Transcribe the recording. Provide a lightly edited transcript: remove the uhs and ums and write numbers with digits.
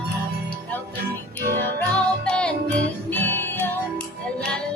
เราเป็นหนึ่งเดียวเราเป็นหนึ่งเดียวลาลา